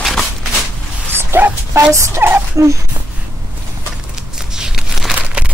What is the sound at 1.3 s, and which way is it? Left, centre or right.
Speech, right.